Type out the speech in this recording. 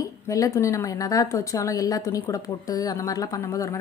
வெள்ளை துணி நம்ம என்னதான் துவைச்சாலும் எல்லா துணி கூட போட்டு அந்த மாதிரிலாம் பண்ணும்போது ஒரு மாதிரி.